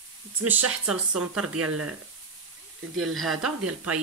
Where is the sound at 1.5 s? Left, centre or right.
Right.